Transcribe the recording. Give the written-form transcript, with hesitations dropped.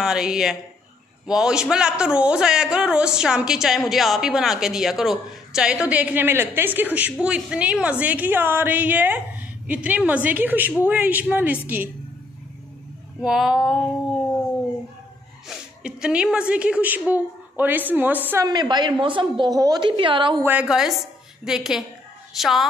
आ रही है। वाह इशमल, आप तो रोज़ आया करो, रोज़ शाम की चाय मुझे आप ही बना के दिया करो। चाय तो देखने में लगता है इसकी खुशबू इतनी मज़े की आ रही है, इतनी मज़े की खुशबू है इशमल इसकी। वाह, इतनी मज़े की खुशबू। और इस मौसम में बाहर मौसम बहुत ही प्यारा हुआ है गाइस, देखें शाम।